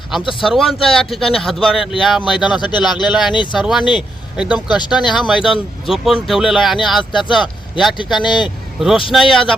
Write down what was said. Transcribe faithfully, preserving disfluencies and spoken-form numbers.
आमचा सर्वांचा या ठिकाणी हातभार या मैदानासाठी लागलेला आहे आणि सर्वांनी एकदम कष्टाने हा मैदान जपून ठेवलेला आहे आणि आज त्याचा या ठिकाणी रोषणाई आज.